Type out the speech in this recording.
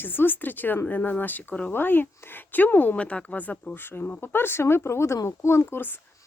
Зустрічі, на наші короваї. Чому ми так вас запрошуємо? По-перше, ми проводимо конкурс.